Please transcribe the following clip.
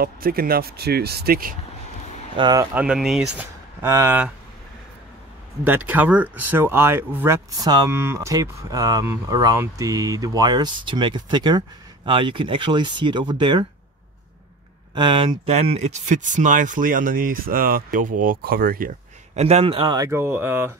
Not thick enough to stick underneath that cover, so I wrapped some tape around the wires to make it thicker. You can actually see it over there, and then it fits nicely underneath the overall cover here. And then I go